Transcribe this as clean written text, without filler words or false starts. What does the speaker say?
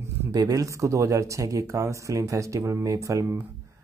बेबेल्स को 2006 के Cannes film festival में फिल्म।